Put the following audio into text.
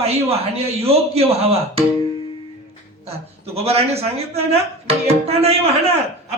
पायी वाहण्या योग्य व्हावा. तुकोबारायांनी सांगितलंय ना, मी एकटा नाही वाहणार.